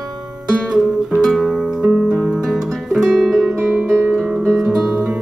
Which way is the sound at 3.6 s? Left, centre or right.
Right.